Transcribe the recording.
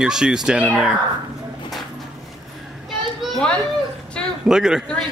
Your shoes standing there. 1, 2, Look at her. 3.